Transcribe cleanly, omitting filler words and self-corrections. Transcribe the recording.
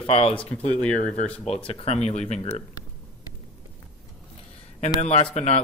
Is completely irreversible. It's a crummy leaving group. And then last but not